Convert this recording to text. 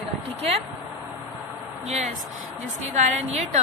ठीक है, यस, जिसके कारण ये।